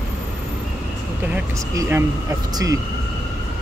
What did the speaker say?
What the heck is EMFT?